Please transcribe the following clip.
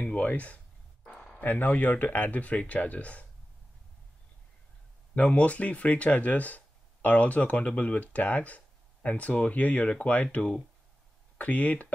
Invoice, and now you have to add the freight charges. Now mostly freight charges are also accountable with tax, and so here you're required to create